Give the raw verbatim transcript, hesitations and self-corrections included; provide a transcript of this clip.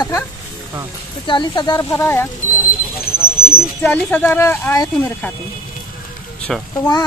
था। हाँ। तो चालीस हजार भराया, चालीस हजार आए थे मेरे खाते में। अच्छा। तो वहाँ।